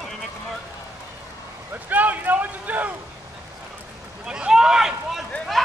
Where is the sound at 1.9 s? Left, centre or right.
Right.